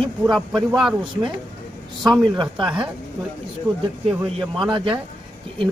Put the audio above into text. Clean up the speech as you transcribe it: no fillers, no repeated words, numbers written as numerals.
पूरा परिवार उसमें शामिल रहता है। तो इसको देखते हुए ये माना जाए कि इन।